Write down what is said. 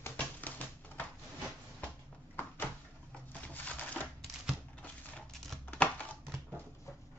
(no speech)